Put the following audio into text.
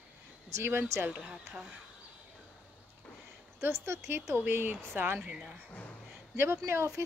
जीवन चल रहा था। दोस्तों, थी तो वे इंसान ही ना। जब अपने ऑफिस।